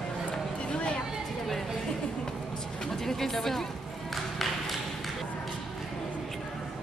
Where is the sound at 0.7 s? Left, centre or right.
Left.